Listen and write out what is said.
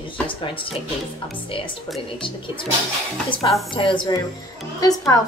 She's just going to take these upstairs to put in each of the kids' rooms. This pile for Taylor's room, this pile.